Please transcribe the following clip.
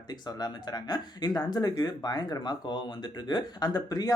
கார்த்திக் சொல்ல ஆரம்பிச்சுறாங்க. இந்த அஞ்சலிக்கு பயங்கரமா கோவம் வந்துட்டு இருக்கு. அந்த பிரியா.